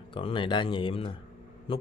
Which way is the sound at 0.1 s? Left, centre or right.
Left.